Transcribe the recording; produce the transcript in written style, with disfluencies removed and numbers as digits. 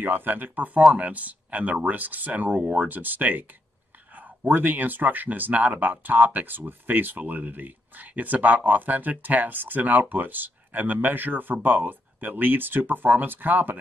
The authentic performance and the risks and rewards at stake. Worthy instruction is not about topics with face validity. It's about authentic tasks and outputs and the measure for both that leads to performance competence.